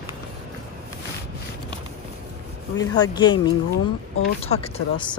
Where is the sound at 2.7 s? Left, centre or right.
Centre.